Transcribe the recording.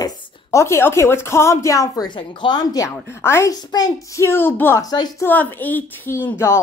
Okay, let's calm down for a second. Calm down. I spent $2. I still have $18.